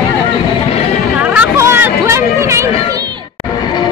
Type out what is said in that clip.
Karakol 2019!